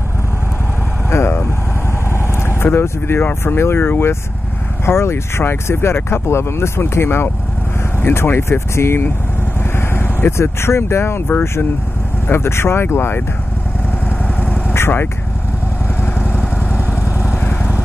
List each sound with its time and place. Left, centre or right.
1.1 s vehicle: left
3.3 s speech: left
14.2 s vehicle: left
14.7 s vehicle: left
16.2 s vehicle: centre